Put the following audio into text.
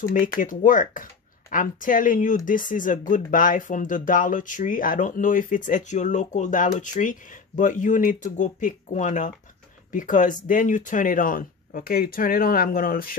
To make it work. I'm telling you, this is a good buy from the Dollar Tree. I don't know if it's at your local Dollar Tree, but you need to go pick one up because then you turn it on. Okay, you turn it on. I'm gonna show.